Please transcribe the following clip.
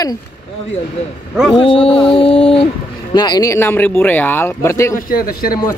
Nah, ini 6.000 real, berarti.